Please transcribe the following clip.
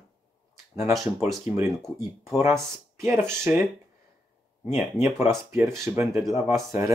na naszym polskim rynku. I po raz pierwszy, nie po raz pierwszy będę dla Was